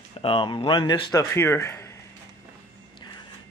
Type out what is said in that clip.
Run this stuff here.